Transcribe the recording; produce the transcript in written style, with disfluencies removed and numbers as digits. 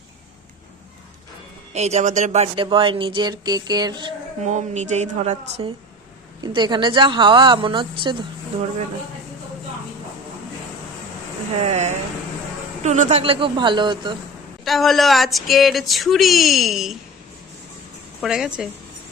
এই যে আমাদের বার্থডে বয় নিজের কেকের মোম নিজেই ধরাচ্ছে, কিন্তু এখানে যা হাওয়া মনে হচ্ছে ধরবে না। হ্যাঁ, টুনু থাকলে খুব ভালো হতো। এটা হলো আজকের ছুরি, পড়ে গেছে।